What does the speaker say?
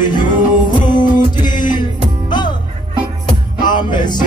Yuhudi.